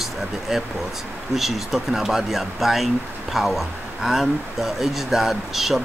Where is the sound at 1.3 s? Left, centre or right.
Centre.